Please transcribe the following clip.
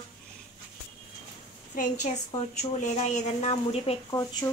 French చేసుకోవచ్చు, లేదా ఏదన్నా ముడి పెట్టుకోవచ్చు.